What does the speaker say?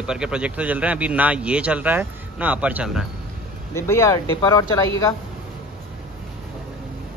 Dipper के project तो चल रहे हैं अभी, ना ये चल रहा है ना अपर चल रहा है। दीप भैया डिपर और चलाइएगा।